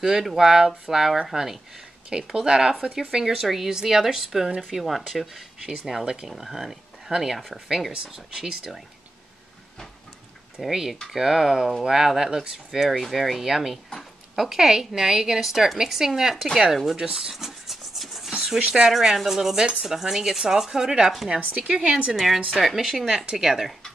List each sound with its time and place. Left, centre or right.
0.0 s a woman's voice: centre
10.6 s a woman's voice: centre
12.8 s a woman's voice: centre
16.9 s rub: centre
18.6 s a woman's voice: centre
22.1 s a woman's voice: centre